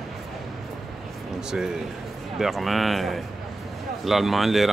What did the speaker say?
Donc c'est Berlin, l'Allemagne, les.